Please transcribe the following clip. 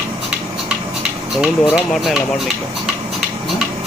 Sound வராம மாட்டினா எல்லா மாடும் நிற்கும்.